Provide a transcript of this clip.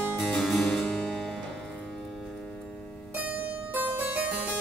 (no speech)